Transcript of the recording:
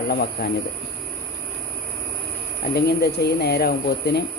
വെള്ളം വെക്കാഞ്ഞത്. അല്ലെങ്കിൽ എന്താ വെച്ചാൽ ഈ നേരമാകുമ്പോഴത്തേന്.